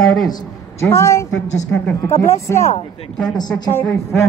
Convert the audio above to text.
How it is. Jesus didn't just come to forgive God bless you. He came to set you free from.